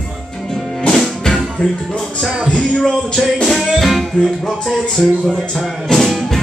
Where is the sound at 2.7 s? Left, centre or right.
Centre.